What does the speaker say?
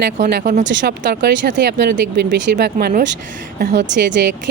এখন এখন হচ্ছে সব তরকারির সাথেই আপনারা দেখবেন বেশিরভাগ মানুষ হচ্ছে যে।